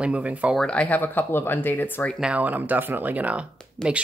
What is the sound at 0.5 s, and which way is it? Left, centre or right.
Speech, centre.